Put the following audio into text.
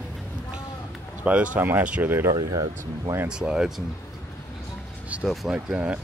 So by this time last year, they'd already had some landslides and stuff like that.